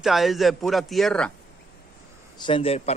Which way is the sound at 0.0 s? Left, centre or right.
Centre.